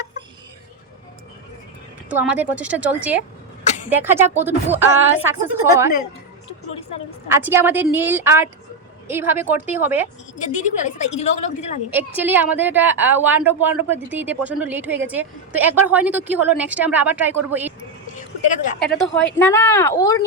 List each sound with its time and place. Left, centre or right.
2.0 s a woman's voice: centre
7.3 s a woman's voice: centre
10.3 s a woman's voice: left
11.9 s a woman's voice: centre
18.8 s a woman's voice: left
19.0 s speech: centre